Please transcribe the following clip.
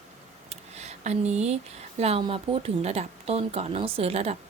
อันนี้เรามาพูดถึงระดับต้นก่อนหนังสือระดับ